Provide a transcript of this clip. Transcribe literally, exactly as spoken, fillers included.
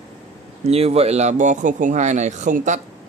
Như vậy là bo không không hai này không tắt.